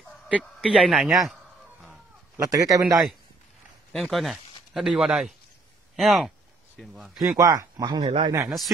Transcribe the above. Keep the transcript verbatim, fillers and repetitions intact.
Cái cái dây này nha, là từ cái cây bên đây. Em coi nè, nó đi qua đây. Thấy không? Xuyên qua. Xuyên qua mà không hề lay này, nó xuyên.